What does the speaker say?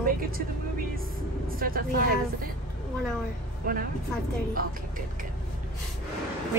Make it to the movies. Starts at 5, isn't it? 1 hour. 1 hour? 5:30. Okay, good, good.